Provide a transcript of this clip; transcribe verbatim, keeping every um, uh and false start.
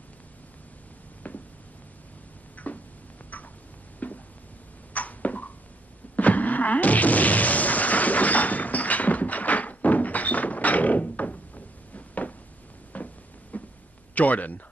Jordan.